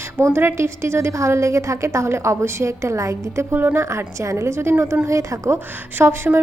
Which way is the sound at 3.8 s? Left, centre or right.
Right.